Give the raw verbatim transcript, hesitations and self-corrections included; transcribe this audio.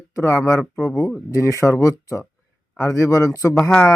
আমার প্রভু যিনি সর্বোচ্চ। আর যদি বলেন সুবহা।